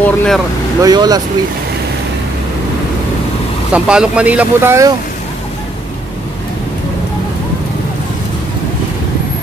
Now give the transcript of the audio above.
Corner, Loyola Street. Sampaloc, Manila po tayo.